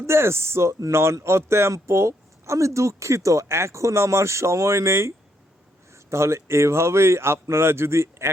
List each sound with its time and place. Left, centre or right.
0.0 s speech: right